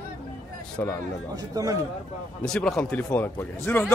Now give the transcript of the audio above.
الصلاة على النبي. 8. نسيب رقم تليفونك بقى. 0.